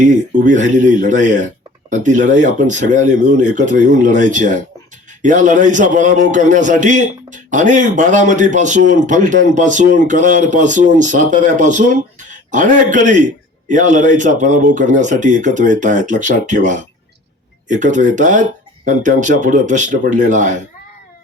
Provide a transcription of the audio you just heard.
ही उभी राहिलेली लढाई आहे आणि ती लढाई आपण सगळ्यांनी मिळून एकत्र येऊन लढायची आहे. या लढाईचा पराभव करण्यासाठी अनेक बारामतीपासून, फलटणपासून, कराडपासून, साताऱ्यापासून अनेक गडी या लढाईचा पराभव करण्यासाठी एकत्र येत आहेत. लक्षात ठेवा, एकत्र येत आहेत कारण त्यांच्या पुढे प्रश्न पडलेला आहे.